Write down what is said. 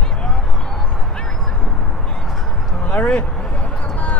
Come on, Larry.